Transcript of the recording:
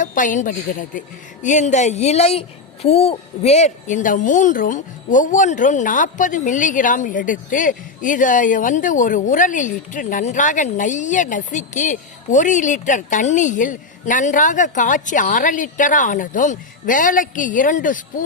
பயன்படுகிறது. இந்த இலை, பூ, வேர் இந்த மூன்றும் ஒவ்வொன்றும் 40 மில்லிகிராம் எடுத்து இதை ஒரு உரலில் இட்டு நன்றாக நைய நசுக்கி 1 லிட்டர் தண்ணியில் நன்றாக காய்ச்சி அரை லிட்டர் ஆனதும் வேலைக்கு 2 ஸ்பூன்.